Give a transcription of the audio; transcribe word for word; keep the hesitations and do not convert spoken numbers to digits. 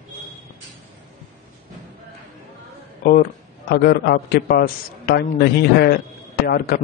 और अगर आपके पास टाइम नहीं है तैयार करने।